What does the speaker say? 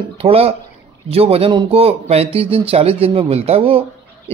थोड़ा जो वजन उनको 35 दिन 40 दिन में मिलता है वो।